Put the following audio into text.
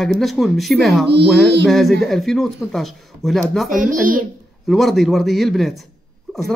قلنا شكون؟ ماشي مها، مها زايدة 2018. وهنا عندنا الوردي، الوردي هي البنات، الأزرق.